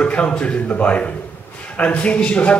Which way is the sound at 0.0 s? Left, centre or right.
Left.